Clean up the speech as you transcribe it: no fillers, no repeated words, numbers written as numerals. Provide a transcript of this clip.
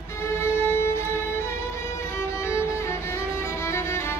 (no speech)